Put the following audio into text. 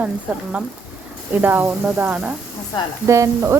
അനുസരണം ഇടാവുന്നതാണ്. മസാല. Then ഒരു